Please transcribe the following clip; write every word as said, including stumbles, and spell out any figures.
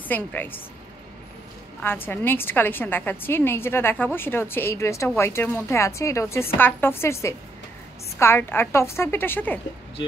Same price. আচ্ছা, next collection দেখাচ্ছি। Next যেটা দেখাবো সেটা হচ্ছে এই ড্রেসটা হোয়াইটের মধ্যে আছে। এটা হচ্ছে স্কার্ট টপসের সেট। স্কার্ট আর টপস থাকবে এটার সাথে?